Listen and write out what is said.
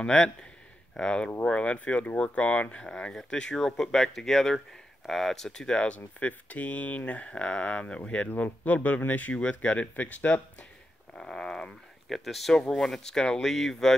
On that little Royal Enfield to work on. I got this Ural put back together. It's a 2015 that we had a little bit of an issue with. Got it fixed up. Got this silver one that's going to leave.